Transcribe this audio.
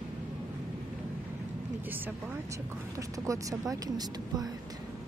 В виде собачек, то что год собаки наступает.